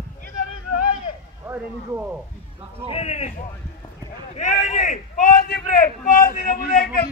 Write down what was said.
Ajde, Niđo! Idi, Niđo! Idi! Pazi bre, pazi da mu neka.